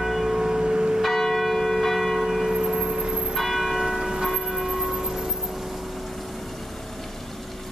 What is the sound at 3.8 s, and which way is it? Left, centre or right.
Church bell, centre.